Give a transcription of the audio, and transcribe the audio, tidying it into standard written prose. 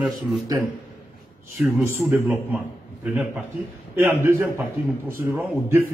Sur le thème sur le sous-développement, en première partie, et en deuxième partie, nous procéderons au défi.